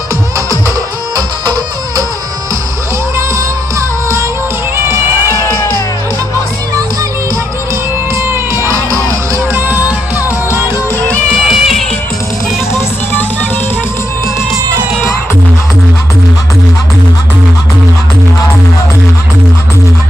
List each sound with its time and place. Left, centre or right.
1.1 s music: right
4.8 s music: right
5.4 s music: left
8.2 s music: right
9.6 s music: right
11.4 s music: centre
12.7 s music: left